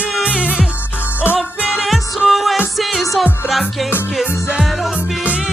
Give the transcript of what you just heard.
Ofereço esse som pra quem quiser ouvir.